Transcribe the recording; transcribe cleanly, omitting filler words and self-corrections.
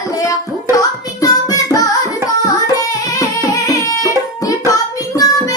لیا پاپیاں بے درداں نے، جی پاپیاں۔